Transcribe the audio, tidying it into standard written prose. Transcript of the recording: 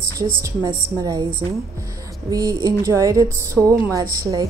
It's just mesmerizing. We enjoyed it so much. Like,